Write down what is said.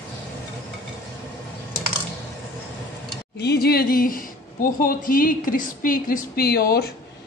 लीजिए जी, बहुत ही crispy crispy और।